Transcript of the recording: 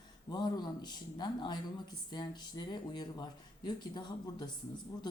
Var olan işinden ayrılmak isteyen kişilere uyarı var. Diyor ki daha buradasınız. Burada.